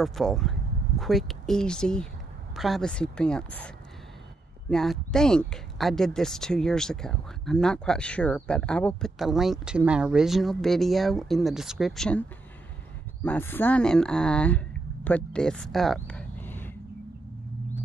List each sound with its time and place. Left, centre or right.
0.0 s speech: centre